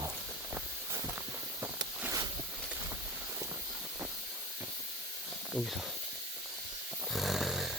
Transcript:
여기서.